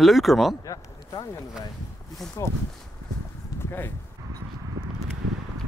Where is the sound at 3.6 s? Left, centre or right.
Left.